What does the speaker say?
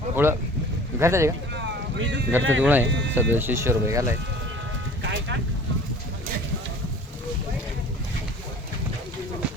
गोळं घरचं आहे का? घरचं गोळा आहे. 3700 रुपये गेला आहे.